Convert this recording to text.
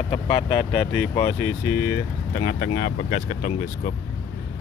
Tepat ada di posisi tengah-tengah bekas gedung bioskop.